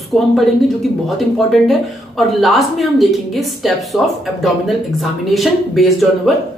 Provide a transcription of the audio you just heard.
उसको हम पढ़ेंगे जो कि बहुत इंपॉर्टेंट है। और लास्ट में हम देखेंगे steps of abdominal examination based on our